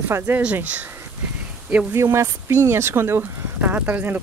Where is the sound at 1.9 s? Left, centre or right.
Right.